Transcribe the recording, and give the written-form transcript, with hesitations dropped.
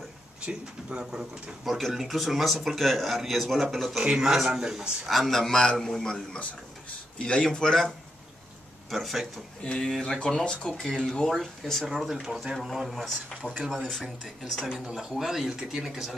Sí, estoy de acuerdo contigo. Porque incluso el Maza fue el que arriesgó la pelota. Qué mal anda el Maza. Anda mal, muy mal el Maza Rodríguez. Y de ahí en fuera, perfecto. Reconozco que el gol es error del portero, no el Maza, porque él va de frente, él está viendo la jugada y el que tiene que salir.